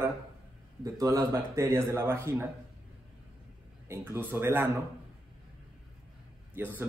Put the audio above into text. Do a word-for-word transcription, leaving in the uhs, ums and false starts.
De todas las bacterias de la vagina e incluso del ano, y eso se